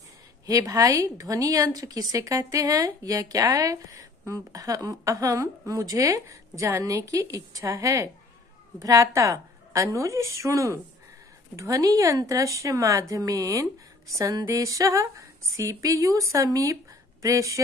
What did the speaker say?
हे भाई, ध्वनि यंत्र किसे कहते हैं? यह क्या है? अहम मुझे जानने की इच्छा है। भ्राता अनुज शृणु। ध्वनि यंत्रस्य माध्यमेन संदेशः CPU समीप प्रेष्यते।